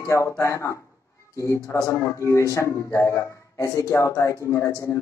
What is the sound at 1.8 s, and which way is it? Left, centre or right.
Speech, left.